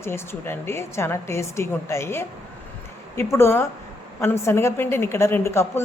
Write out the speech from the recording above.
చేసి చూడండి, చాలా టేస్టీగా ఉంటాయి. ఇప్పుడు మనం శనగపిండిని ఇక్కడ 2 కప్పులు.